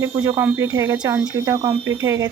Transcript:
পুজো complete হয়ে গেছে, অঞ্জলিটাও complete হয়ে গেছে।